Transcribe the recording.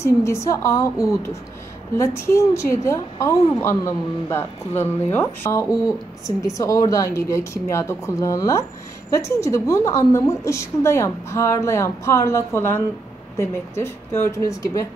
Simgesi AU'dur. Latince'de aurum anlamında kullanılıyor. AU simgesi oradan geliyor kimyada kullanılan. Latince'de bunun anlamı ışıldayan, parlayan, parlak olan demektir. Gördüğünüz gibi.